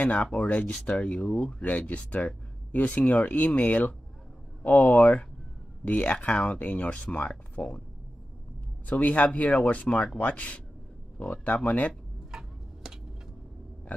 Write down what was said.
Up or register, you register using your email or the account in your smartphone. So we have here our smartwatch. So tap on it.